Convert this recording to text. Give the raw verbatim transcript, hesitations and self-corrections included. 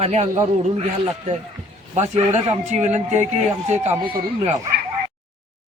पाणी अंगावर ओढून घ्यायला लागतंय. बस एवढंच आमची विनंती आहे की आमचे कामं करून मिळावं.